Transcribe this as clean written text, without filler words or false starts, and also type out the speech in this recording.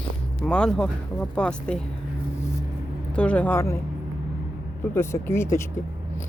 Манго лапастий. Теж гарний. Тут ось квіточки.